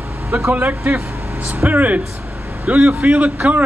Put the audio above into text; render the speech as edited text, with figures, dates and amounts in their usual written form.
The collective spirit? Do you feel the courage?